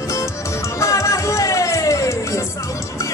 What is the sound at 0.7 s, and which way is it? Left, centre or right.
Music, left.